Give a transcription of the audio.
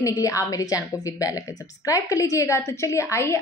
के लिए आप मेरे चैनल को with bell icon subscribe कर लीजिएगा। तो चलिए आइए।